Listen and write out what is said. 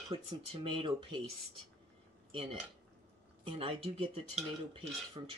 Put some tomato paste in it. And I do get the tomato paste from